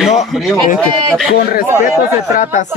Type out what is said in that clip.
No, con respeto se trata.